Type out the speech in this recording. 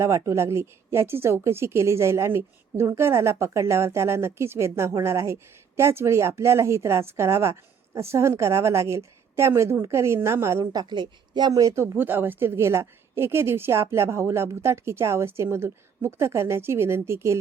वाटू लागली. याची चौकशी केली जाईल आणि धुंडकराला पकडल्यावर त्याला नक्कीच वेदना होणार आहे. त्याचवेळी आपल्यालाही त्रास सहन करावा लागेल. त्यामुळे धुंडकरींना मारून टाकले. यामुळे तो भूत अवस्थेत गेला. एके दिवशी आपल्या भाऊला भूताटकीच्या अवस्थेमधून मुक्त करण्याची विनंती केली.